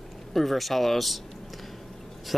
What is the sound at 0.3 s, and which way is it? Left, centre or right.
Speech, centre.